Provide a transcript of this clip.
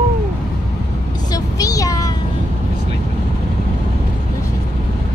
Sophia! Sleeping.